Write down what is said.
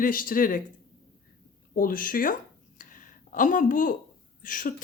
Birleştirerek oluşuyor. Ama bu şu.